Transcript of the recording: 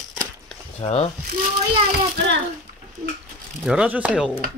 자, 열어주세요.